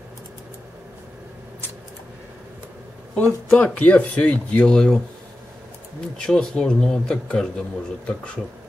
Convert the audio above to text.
Вот так я все и делаю. Ничего сложного, так каждый может. Так что.